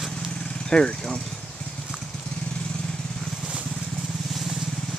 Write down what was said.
Here he comes.